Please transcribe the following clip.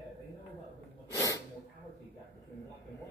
They know about the mortality gap between black and white.